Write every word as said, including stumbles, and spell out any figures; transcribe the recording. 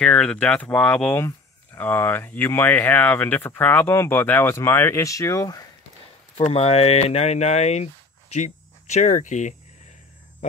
Care of the death wobble. Uh, you might have a different problem, but that was my issue for my ninety-nine Jeep Cherokee.